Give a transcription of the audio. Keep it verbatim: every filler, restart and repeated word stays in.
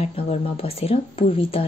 नगरमा बसेर पूर्वी तराई।